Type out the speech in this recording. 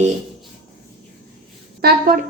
তারপর।